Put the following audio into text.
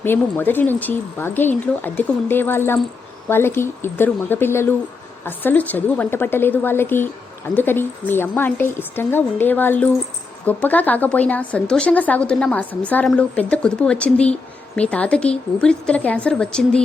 మేము మొదటి నుంచి భాగ్య ఇంట్లో అద్దెకు ఉండేవాళ్ళం. వాళ్ళకి ఇద్దరు మగపిల్లలు. అస్సలు చదువు వంటపట్టలేదు వాళ్ళకి. అందుకని మీ అమ్మ అంటే ఇష్టంగా ఉండేవాళ్ళు. గొప్పగా కాకపోయినా సంతోషంగా సాగుతున్న మా సంసారంలో పెద్ద కుదుపు వచ్చింది. మీ తాతకి ఊపిరితిత్తుల క్యాన్సర్ వచ్చింది.